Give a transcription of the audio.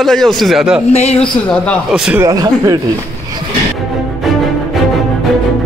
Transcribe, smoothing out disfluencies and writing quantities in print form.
या उससे ज़्यादा? नहीं, उससे ज़्यादा। उससे ज़्यादा, फिर ठीक।